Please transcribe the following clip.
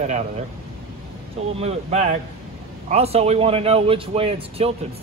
That out of there. So we'll move it back. Also, we want to know which way it's tilted.